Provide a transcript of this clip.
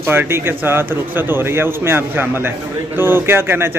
Party के साथ रुखसत हो रही है, उसमें आप शामिल हैं, तो क्या कहना?